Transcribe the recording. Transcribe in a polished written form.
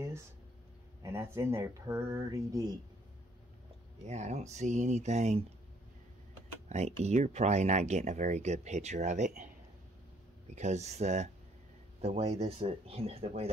Is, and that's in there pretty deep. Yeah, I don't see anything. Like, you're probably not getting a very good picture of it because the way this, you know, the way